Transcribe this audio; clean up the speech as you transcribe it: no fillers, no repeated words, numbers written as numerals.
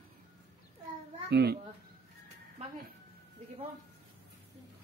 Bang, dikit.